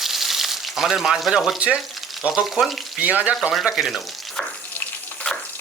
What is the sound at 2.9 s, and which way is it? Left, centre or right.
Speech, centre.